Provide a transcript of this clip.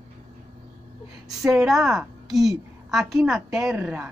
Será que aqui na terra,